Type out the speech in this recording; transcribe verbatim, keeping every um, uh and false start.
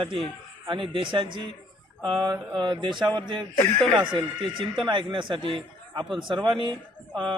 आणि देशाची अ, अ, देशावर जे चिंतन असेल ते चिंतन ऐकण्यासाठी आपण सर्वांनी. अ,